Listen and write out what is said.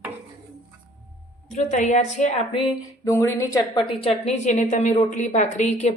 મિત્રો, તૈયાર છે આપણી ડુંગળીની ચટપટી ચટણી, જેને તમે રોટલી, ભાખરી કે